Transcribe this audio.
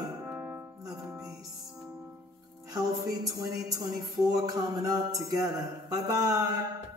Love and peace. Healthy 2024 coming up together. Bye-bye.